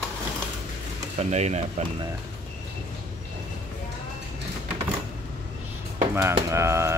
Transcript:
Phần đây là phần màng.